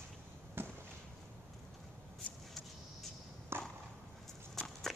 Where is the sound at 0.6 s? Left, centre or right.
Right.